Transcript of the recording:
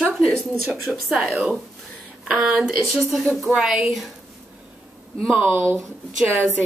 And it was in the Topshop sale, and it's just like a grey marl jersey.